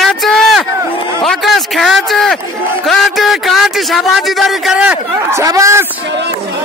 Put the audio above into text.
आकाश खेच, काटी काटी, शाबाश इधर करे, शाबाश।